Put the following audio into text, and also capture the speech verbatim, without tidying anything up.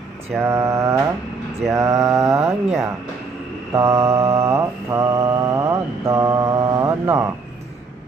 छ्या, ज्या, न्या, त, थ, द, न।